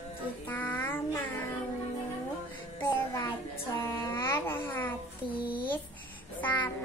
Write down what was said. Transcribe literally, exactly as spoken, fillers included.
Kita mau belajar hadis sama.